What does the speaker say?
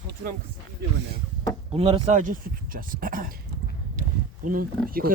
Faturam kısıtlı diyor bana. Bunları sadece su tutacağız. Bunu yıka.